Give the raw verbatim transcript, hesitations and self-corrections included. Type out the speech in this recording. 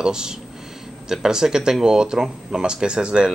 Te parece que tengo otro, nomás que ese es del.